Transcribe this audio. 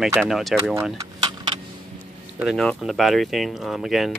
Make that note to everyone. Another note on the battery thing. Again,